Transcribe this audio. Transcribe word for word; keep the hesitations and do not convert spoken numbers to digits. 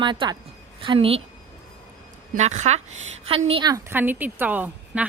มาจัดคันนี้ นะคะ คันนี้อ่ะ คันนี้ติดจองนะ